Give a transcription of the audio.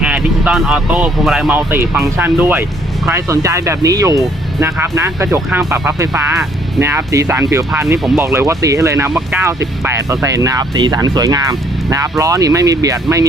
แอร์ดิจิตอลออโต้พวงมาลัย multifunction ด้วย ใครสนใจแบบนี้อยู่นะครับนะกระจกข้างปรับพับไฟฟ้านะครับสีสันผิวพรรณนี่ผมบอกเลยว่าตีให้เลยนะว่า 98%นะครับสีสันสวยงามนะครับล้อนี่ไม่มีเบียดไม่มี